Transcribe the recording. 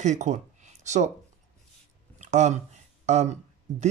Okay, cool. So